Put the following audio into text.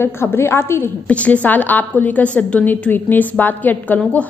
खबरें आती रहीं। पिछले साल आपको लेकर सिद्धू ने ट्वीट ने इस बात की अटकलों को।